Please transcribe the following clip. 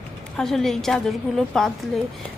আসলে এই চাদরগুলো পাতলে।